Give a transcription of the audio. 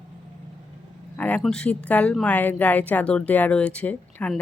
আর এখন শীতকাল, মায়ের গায়ে চাদর দেয়া রয়েছে ঠান্ডা।